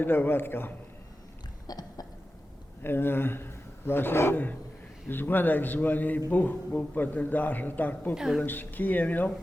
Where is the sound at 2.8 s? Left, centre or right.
Left.